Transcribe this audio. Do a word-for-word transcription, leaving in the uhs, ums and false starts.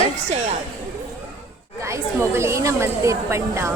Guys, ಮೊಗಲೇನ ಮಲ್ದೇರ್ ಪಂಡ.